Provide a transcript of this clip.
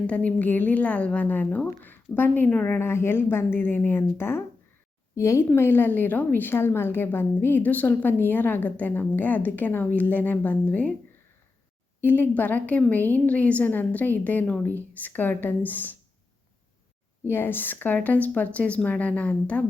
ಅಂತ ನಿಮ್ಗೆ ಹೇಳಿಲ್ಲ ಅಲ್ವಾ ನಾನು? ಬನ್ನಿ ನೋಡೋಣ ಎಲ್ಲಿಗೆ ಬಂದಿದ್ದೀನಿ ಅಂತ. 8 ಮೈಲಲ್ಲಿರೋ ವಿಶಾಲ್ ಮಾಲ್ಗೆ ಬಂದ್ವಿ. ಇದು ಸ್ವಲ್ಪ ನಿಯರ್ ಆಗುತ್ತೆ ನಮಗೆ, ಅದಕ್ಕೆ ನಾವು ಇಲ್ಲೇ ಬಂದ್ವಿ. ಇಲ್ಲಿಗೆ ಬರೋಕ್ಕೆ ಮೇಯ್ನ್ ರೀಸನ್ ಅಂದರೆ ಇದೇ ನೋಡಿ, ಸ್ಕರ್ಟನ್ಸ್. S, curtains purchase ಮಾಡೋಣ ಅಂತ.